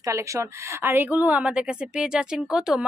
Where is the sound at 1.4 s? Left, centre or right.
Right.